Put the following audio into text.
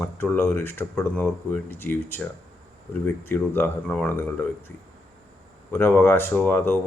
മറ്റുള്ളവർ ഇഷ്ടപ്പെടുന്നവർക്ക് വേണ്ടി ജീവിച്ച ഒരു വ്യക്തിയുടെ ഉദാഹരണമാണ് നിങ്ങളുടെ വ്യക്തി. ഒരവകാശവാദവും.